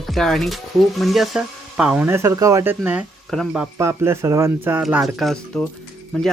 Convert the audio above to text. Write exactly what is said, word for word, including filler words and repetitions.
आणि खूप म्हणजे असं पाहुण्यासारखं वाटत नाही, कारण बाप्पा आपल्या सर्वांचा लाडका असतो. म्हणजे.